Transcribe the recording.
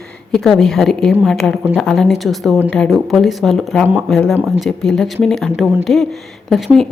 ఇక విహారి ఏం మాట్లాడకుండా అలానే చూస్తూ ఉంటాడు. పోలీస్ వాళ్ళు రామ్మ వెళ్దాం అని చెప్పి లక్ష్మిని అంటూ ఉంటే లక్ష్మి.